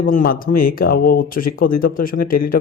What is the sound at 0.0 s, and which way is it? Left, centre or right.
Speech, left.